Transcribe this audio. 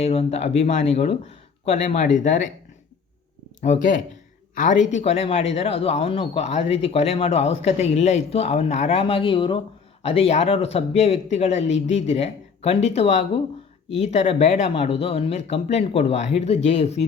ಇರುವಂಥ ಅಭಿಮಾನಿಗಳು ಕೊಲೆ ಮಾಡಿದ್ದಾರೆ. ಓಕೆ, ಆ ರೀತಿ ಕೊಲೆ ಮಾಡಿದ್ದಾರೆ. ಅದು ಅವನು ಆ ರೀತಿ ಕೊಲೆ ಮಾಡುವ ಅವಶ್ಯಕತೆ ಇಲ್ಲ ಇತ್ತು. ಅವನ್ನ ಆರಾಮಾಗಿ ಇವರು ಅದೇ ಯಾರಾದ್ರು ಸಭ್ಯ ವ್ಯಕ್ತಿಗಳಲ್ಲಿ ಇದ್ದಿದ್ದರೆ ಖಂಡಿತವಾಗೂ ಈ ಥರ ಬೇಡ ಮಾಡೋದು, ಅವನ ಮೇಲೆ ಕಂಪ್ಲೇಂಟ್ ಕೊಡುವ ಹಿಡಿದು.